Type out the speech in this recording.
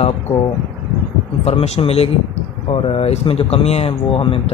आपको इंफॉर्मेशन मिलेगी और इसमें जो कमियां हैं वो हमें।